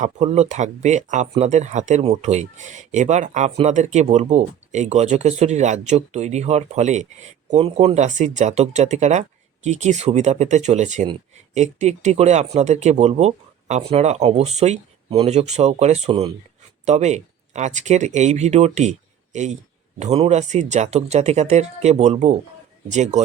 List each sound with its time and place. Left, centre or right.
0.0 s speech: right